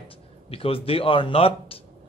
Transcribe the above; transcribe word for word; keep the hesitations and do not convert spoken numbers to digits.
Because they are not.